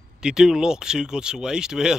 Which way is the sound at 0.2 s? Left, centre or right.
Centre.